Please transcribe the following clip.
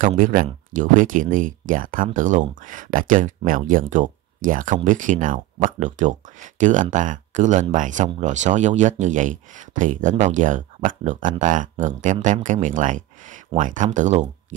Không biết rằng giữa phía chị Ni và thám tử Luồng đã chơi mèo dần chuột và không biết khi nào bắt được chuột, chứ anh ta cứ lên bài xong rồi xóa dấu vết như vậy thì đến bao giờ bắt được anh ta ngừng tém tém cái miệng lại. Ngoài thám tử Luồng.